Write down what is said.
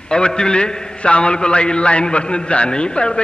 अब तिमीले चामलको लागि लाइन बस्न जानै पर्दैन।